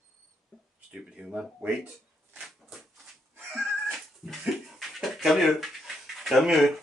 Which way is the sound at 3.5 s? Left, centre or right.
Centre.